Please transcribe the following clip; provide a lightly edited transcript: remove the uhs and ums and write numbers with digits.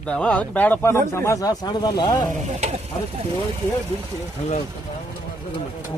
ಅದಕ್ಕೆ ಬೇಡಪ್ಪ, ನಮ್ಮ ಸಮಾಜ ಸಣ್ಣದಲ್ಲ, ಅದಕ್ಕೆ ತಿಳುವಳಿಕೆ ಹೇಳಿ ಬಿಡಿಸಿ.